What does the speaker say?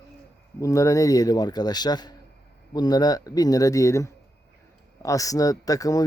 Bunlara ne diyelim arkadaşlar? Bunlara 1000 lira diyelim. Aslında takımı